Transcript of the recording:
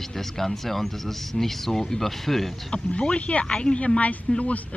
Das Ganze und es ist nicht so überfüllt. Obwohl hier eigentlich am meisten los ist.